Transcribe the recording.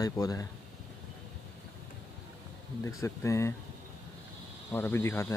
पौधा है, देख सकते हैं। और अभी दिखाते हैं।